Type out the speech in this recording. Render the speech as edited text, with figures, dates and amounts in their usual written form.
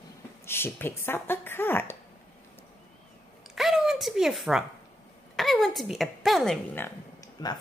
She picks out a card. I don't want to be a frog. I want to be a ballerina.